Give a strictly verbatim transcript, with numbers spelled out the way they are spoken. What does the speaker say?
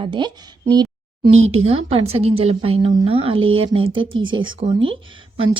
అదే నీట్ నీట్గా పనస గింజల పైన ఉన్న ఆ లేయర్ని అయితే తీసేసుకొని మంచి.